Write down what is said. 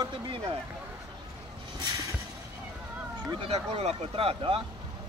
Foarte bine! Și uite-te acolo la pătrat, da?